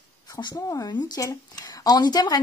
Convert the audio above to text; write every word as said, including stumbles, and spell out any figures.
Franchement, euh, nickel. En item.